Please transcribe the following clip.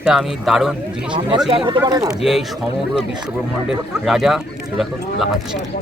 আমি দারুণ জিনিস কিনেছি, যে এই সমগ্র বিশ্ব ব্রহ্মাণ্ডের রাজা, দেখো লাফাচ্ছে।